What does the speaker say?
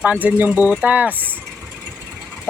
Pansin yung butas.